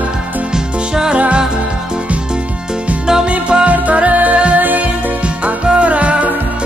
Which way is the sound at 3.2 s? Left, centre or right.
Right.